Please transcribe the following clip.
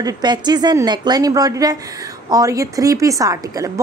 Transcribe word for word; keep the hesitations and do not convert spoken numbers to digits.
Patches है, neckline embroidered है और ये three piece article है।